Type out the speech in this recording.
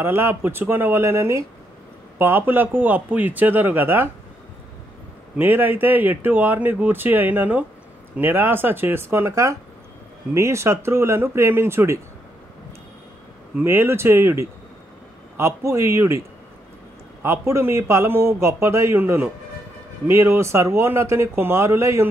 మరలా పుచ్చుకొనవలెనని పాపులకు అప్పు ఇచ్చెదరు గదా. మీరైతే ఎట్టి వారిని గూర్చి అయినను నిరాశ చేసుకొనక మీ శత్రువులను ప్రేమించుడి, మేలు చేయుడి, అప్పు ఇయ్యుడి. అప్పుడు మీ ఫలము గొప్పదై ఉండును, మీరు సర్వోన్నతుని కుమారులై.